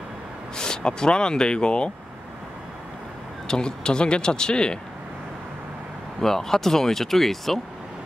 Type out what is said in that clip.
아, 불안한데 이거. 전선 괜찮지? 뭐야, 하트성이 저쪽에 있어?